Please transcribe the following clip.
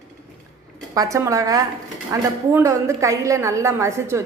பச்சை மிளகா, அந்த பூண்டை வந்து கையில் நல்லா மசிச்சு.